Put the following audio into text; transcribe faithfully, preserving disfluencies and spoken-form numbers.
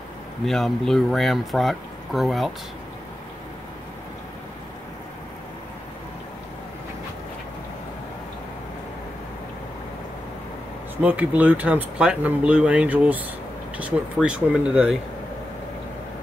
Neon blue ram fry grow outs. Smoky blue times platinum blue angels just went free swimming today.